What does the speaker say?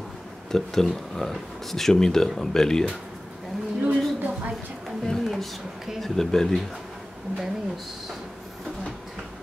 Turn, show me the belly. Lulu dog, I check. The belly is okay. See the belly. The belly is white.